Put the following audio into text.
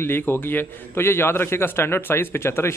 Leak हो गई है। तो ये याद रखिएगा, स्टैंडर्ड साइज़ 75।